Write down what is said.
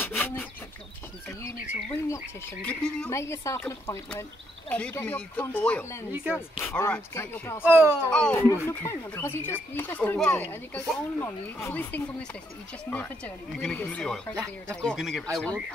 We all need a trip to the optician, so you need to ring the optician, make yourself an appointment, get your Give me the contact oil. lenses, Here you go. All right, thank and get your you. glasses washed out. Oh! An appointment, because you just don't do it, and it goes on and on. You all these things on this list that you just never do, and it really is You're going to give me the oil? incredibly irritating. You're going to give it to me.